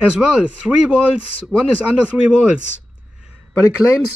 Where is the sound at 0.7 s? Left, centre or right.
Centre.